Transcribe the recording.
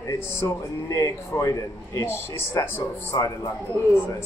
It's sort of near Croydon-ish. It's that sort of side of London. So.